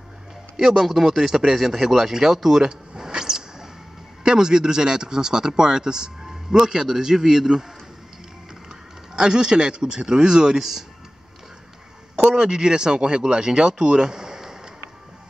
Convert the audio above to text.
E o banco do motorista apresenta regulagem de altura. Temos vidros elétricos nas quatro portas, bloqueadores de vidro, ajuste elétrico dos retrovisores, coluna de direção com regulagem de altura.